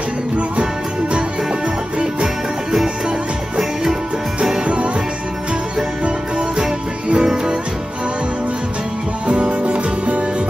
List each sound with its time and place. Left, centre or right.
6.5 s music: right
9.3 s music: right